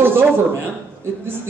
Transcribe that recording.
Show's over, man. This is